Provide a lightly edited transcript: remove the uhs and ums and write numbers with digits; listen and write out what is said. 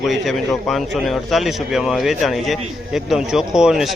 ડુંગળી છે મિત્રો, 548 રૂપિયામાં વેચાણી છે. એકદમ ચોખ્ખો અને